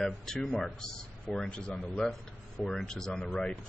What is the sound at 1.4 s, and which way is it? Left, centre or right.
Speech, centre.